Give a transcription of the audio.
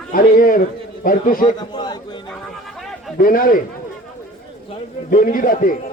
आणि हे पारितोषिक देणारे देणगीदाते.